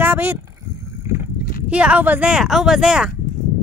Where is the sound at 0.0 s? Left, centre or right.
Right.